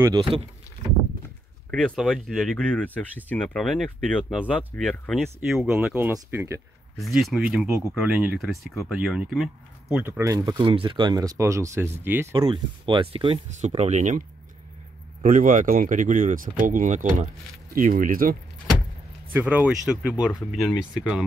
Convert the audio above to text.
Доступ. Кресло водителя регулируется в 6 направлениях: вперед, назад, вверх, вниз и угол наклона спинки. Здесь мы видим блок управления электростеклоподъемниками. Пульт управления боковыми зеркалами расположился здесь. Руль пластиковый с управлением. Рулевая колонка регулируется по углу наклона и вылету. Цифровой щиток приборов объединен вместе с экраном.